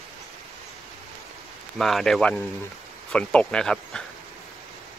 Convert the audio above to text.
มาในวันฝนตกนะครับ